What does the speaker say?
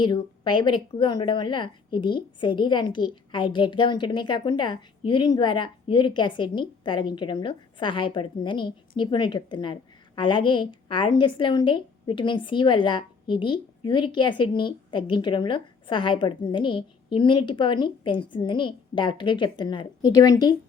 నీరు ఫైబర్ ఎక్కువగా ఉండడం వల్ల ఇది శరీరానికి హైడ్రేట్గా ఉంచడమే కాకుండా యూరిన్ ద్వారా యూరిక్ యాసిడ్ని తొలగించడంలో సహాయపడుతుందని నిపుణులు చెప్తున్నారు. అలాగే ఆరెంజెస్లో ఉండే విటమిన్ సి వల్ల ఇది యూరిక్ యాసిడ్ని తగ్గించడంలో సహాయపడుతుందని, ఇమ్యూనిటీ పవర్ని పెంచుతుందని డాక్టర్లు చెప్తున్నారు. ఇటువంటి